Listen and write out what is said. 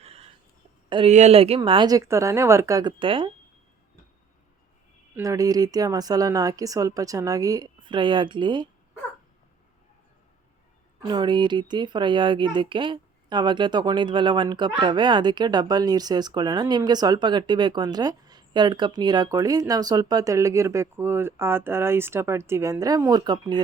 ರಿಯಲಾಗಿ magic ಥರನೇ work ಆಗುತ್ತೆ. ನೋಡಿ, ಈ ರೀತಿಯ ಮಸಾಲಾನ ಹಾಕಿ ಸ್ವಲ್ಪ ಚೆನ್ನಾಗಿ ಫ್ರೈ ಆಗಲಿ. ನೋಡಿ, ಈ ರೀತಿ ಫ್ರೈ ಆಗಿದ್ದಕ್ಕೆ ಆವಾಗಲೇ ತೊಗೊಂಡಿದ್ವಲ್ಲ 1 ಕಪ್ ರವೆ, ಅದಕ್ಕೆ ಡಬಲ್ ನೀರು ಸೇರಿಸ್ಕೊಳ್ಳೋಣ. ನಿಮಗೆ ಸ್ವಲ್ಪ ಗಟ್ಟಿ ಬೇಕು ಅಂದರೆ 2 ಕಪ್ ನೀರು ಹಾಕ್ಕೊಳ್ಳಿ. ನಾವು ಸ್ವಲ್ಪ ತೆಳ್ಳಗಿರಬೇಕು ಆ ಥರ ಇಷ್ಟಪಡ್ತೀವಿ ಅಂದರೆ 3 ಕಪ್ ನೀರು.